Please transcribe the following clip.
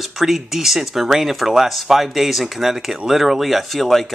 It's pretty decent. It's been raining for the last 5 days in Connecticut. Literally, I feel like